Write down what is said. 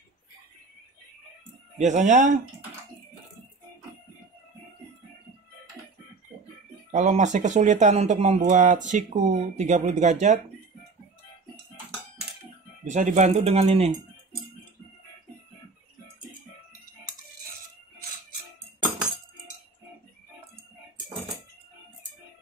Biasanya kalau masih kesulitan untuk membuat siku 30 derajat, bisa dibantu dengan ini.